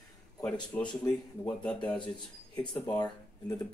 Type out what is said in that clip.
quite explosively, and what that does is hits the bar, and then the